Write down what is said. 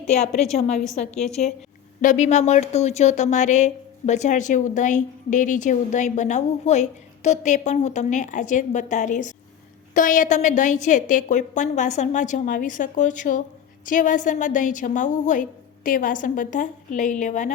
તે આપણે જમાવી શકીએ છીએ. ડબ્બીમાં મળતું જો તમારે બજાર જેવું દહીં, ડેરી જેવું દહીં બનાવવું હોય તો તે પણ હું તમને આજે બતાવીશ. તો અહીંયા તમે દહીં છે તે કોઈપણ વાસણમાં જમાવી શકો છો. જે વાસણમાં દહીં જમાવવું હોય તે વાસણ બધા લઈ લેવાના.